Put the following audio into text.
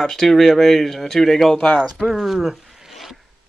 2 Real and a 2-day gold pass. Brrr.